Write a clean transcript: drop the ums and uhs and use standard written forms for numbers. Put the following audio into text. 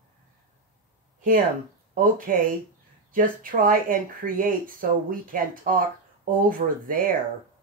Him, okay, just try and create so we can talk over there.